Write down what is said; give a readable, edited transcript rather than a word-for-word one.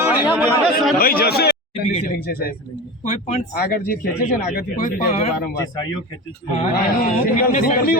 ભાઈ જશે. સીલિંગ છે સાહેબ. કોઈ પણ આગળ જે ખેંચે છે ને, આગળથી તૂટી જાય છે વારંવાર. હા, એનું સિંગલ.